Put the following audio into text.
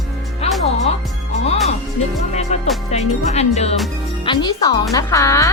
อ้าวเหรอ อ๋อ นึกว่าแม่ก็ตกใจนึกว่าอันเดิม อันที่สองนะคะ